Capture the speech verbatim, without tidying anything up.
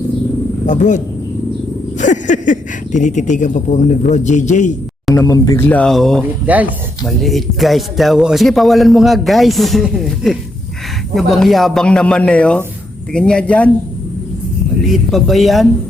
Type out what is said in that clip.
Abroad. Tinititigan pa po ni Bro J J. Naman bigla oh. Maliit guys. Maliit guys daw. O, sige, pawalan mo nga guys. Yabang-yabang naman eh oh. Tingnan nga dyan. Maliit pa ba yan?